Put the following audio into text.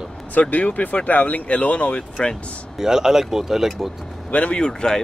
So do you prefer traveling alone or with friends? I like both. I like both. Whenever you drive,